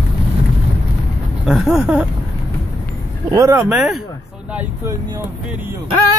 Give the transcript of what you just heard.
What up, man? So now you putting me on video.